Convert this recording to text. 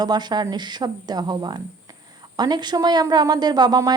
ভালোবাসার নিঃশব্দ আহ্বান। অনেক সময় আমরা আমাদের বাবা মায়ের।